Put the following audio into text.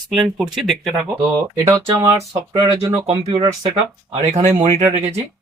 Explain করছি, দেখতে থাকো। তো এটা হচ্ছে আমার সফটওয়্যারের জন্য কম্পিউটার সেটআপ, আর এখানে মনিটর রেখেছি।